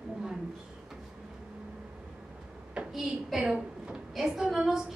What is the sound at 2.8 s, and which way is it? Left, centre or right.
Hands, right.